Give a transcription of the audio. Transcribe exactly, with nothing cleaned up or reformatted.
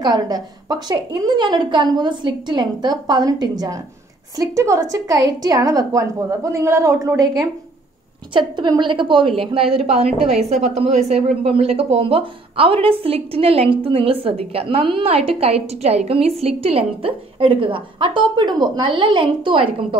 എടുക്കാറുണ്ട്. പക്ഷേ ഇന്ന് ഞാൻ എടുക്കാൻ പോകുന്ന സ്ലിറ്റ് ലെങ്ത് പതിനെട്ട് ഇഞ്ചാണ്. സ്ലിറ്റ് കുറച്ച് കയറ്റിയാണ് വെക്കുവാൻ പോകുന്നത്. അപ്പോൾ നിങ്ങൾ റോട്ടിലൂടെയൊക്കെ ചെത്ത് പെമ്പിള്ളേരൊക്കെ പോവില്ലേ, അതായത് ഒരു പതിനെട്ട് വയസ്സ് പത്തൊമ്പത് വയസ്സ് പെമ്പിള്ളേരൊക്കെ പോകുമ്പോൾ അവരുടെ സ്ലിറ്റിന്റെ ലെങ്ത് നിങ്ങൾ ശ്രദ്ധിക്കുക. നന്നായിട്ട് കയറ്റിട്ടായിരിക്കും ഈ സ്ലിറ്റ് ലെങ്ത് എടുക്കുക. ആ ടോപ്പ് ഇടുമ്പോൾ നല്ല ലെങ്ത്തും ആയിരിക്കും.